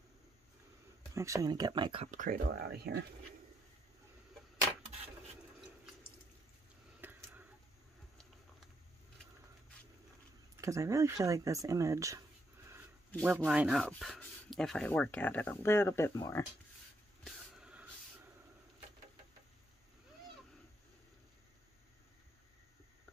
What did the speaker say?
I'm actually going to get my cup cradle out of here, because I really feel like this image will line up if I work at it a little bit more.